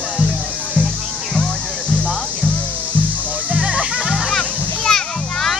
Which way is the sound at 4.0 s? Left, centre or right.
Centre.